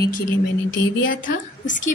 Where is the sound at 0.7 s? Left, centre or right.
Left.